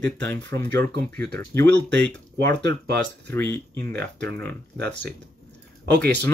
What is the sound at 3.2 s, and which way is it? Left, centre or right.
Speech, centre.